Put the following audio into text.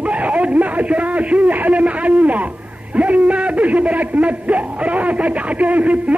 بقعد مع شراشيح المعلى، لما بجبرك ما تدق راسك عكيسة.